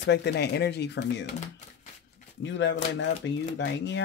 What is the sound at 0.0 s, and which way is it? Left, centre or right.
Speech, left.